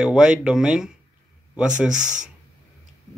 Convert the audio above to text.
Y domain versus.